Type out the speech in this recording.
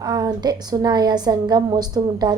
అంటే సునాయాసంగా మోస్తూ ఉంటారు.